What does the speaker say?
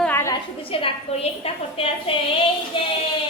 আর আশুতোষে রাগ করিয়ে কিতা করতে আছে এই যে।